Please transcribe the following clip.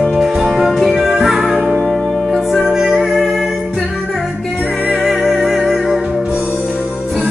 時を重ねただけ。